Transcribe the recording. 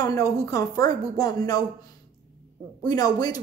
Don't know who come first, we won't know, you know, which.